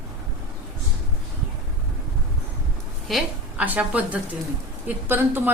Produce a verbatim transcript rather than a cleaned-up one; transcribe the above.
हे अशा पद्धतीने इथपर्यंत तुम्हाला.